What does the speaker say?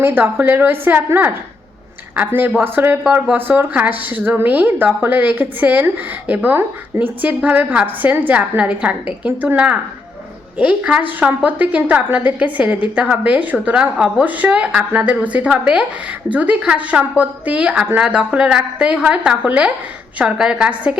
দখলে রয়েছে আপনার, আপনি বছরের পর বছর খাস জমি দখলে রেখেছেন এবং নিশ্চিতভাবে ভাবছেন যে আপনারই থাকবে, কিন্তু না, এই খাস সম্পত্তি কিন্তু আপনাদেরকে ছেড়ে দিতে হবে। সুতরাং অবশ্যই আপনাদের উচিত হবে, যদি খাস সম্পত্তি আপনারা দখলে রাখতেই হয় তাহলে সরকারের কাছ থেকে।